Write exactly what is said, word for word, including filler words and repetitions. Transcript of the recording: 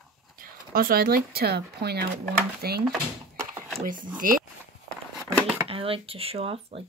Also, I'd like to point out one thing with this, right? I like to show off like